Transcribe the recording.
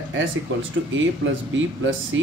S equals to A plus B plus C.